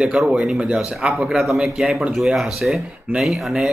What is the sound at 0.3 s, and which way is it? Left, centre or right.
A man's voice, centre.